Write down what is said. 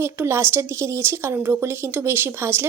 একটু লাস্টের দিকে দিয়েছি, কারণ ব্রোকলি কিন্তু বেশি ভাজলে।